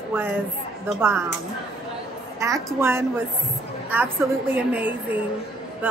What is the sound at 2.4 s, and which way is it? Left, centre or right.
A woman's voice, centre.